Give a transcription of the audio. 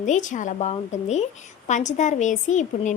చాలా బాగుంటుంది. పంచదార వేసి ఇప్పుడు నేను